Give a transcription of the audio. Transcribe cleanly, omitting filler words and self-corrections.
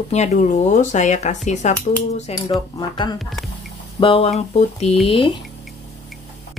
Dulu saya kasih 1 sendok makan bawang putih.